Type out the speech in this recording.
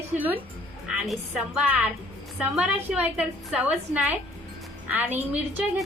शिलून आणि संबार, संबाराशिवाय तर चवच नाही. आणि मिरच्या.